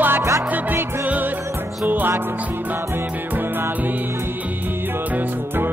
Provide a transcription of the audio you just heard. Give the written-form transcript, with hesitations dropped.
I got to be good so I can see my baby when I leave this world.